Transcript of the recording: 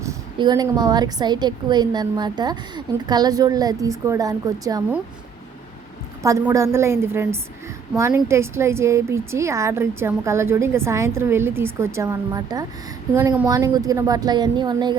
ఇదిగోండి, ఇంకా మా వారికి సైట్ ఎక్కువైందనమాట. ఇంకా కళ్ళజోళ్ళు తీసుకోవడానికి వచ్చాము. 1300 అయింది ఫ్రెండ్స్. మార్నింగ్ టెస్ట్లో చేయించి ఆర్డర్ ఇచ్చాము కళ్ళజోడు. ఇంకా సాయంత్రం వెళ్ళి తీసుకొచ్చామన్నమాట. ఇంకా మార్నింగ్ ఉతికిన బట్టలు అవన్నీ ఉన్నాయి.